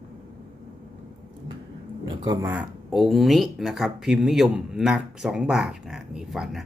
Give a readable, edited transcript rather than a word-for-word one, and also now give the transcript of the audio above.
แล้วก็มาองค์นี้นะครับ พิมพ์นิยมหนัก2 บาทนะมีฟันนะ